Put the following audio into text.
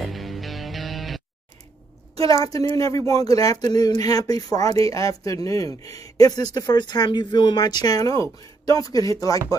Good afternoon, everyone. Good afternoon. Happy Friday afternoon. If this is the first time you're viewing my channel, don't forget to hit the like button.